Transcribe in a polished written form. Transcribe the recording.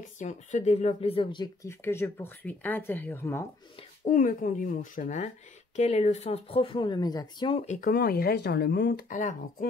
Se développent les objectifs que je poursuis intérieurement, où me conduit mon chemin, quel est le sens profond de mes actions et comment irai-je dans le monde à la rencontre.